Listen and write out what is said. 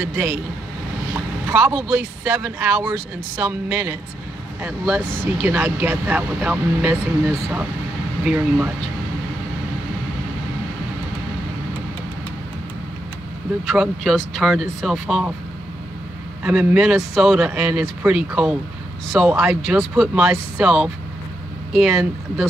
The day, probably 7 hours and some minutes. And let's see, can I get that without messing this up very much? The truck just turned itself off. I'm in Minnesota and it's pretty cold. So I just put myself in the